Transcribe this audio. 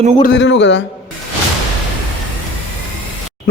నువ్వు కూడా తిరిగినావు కదా.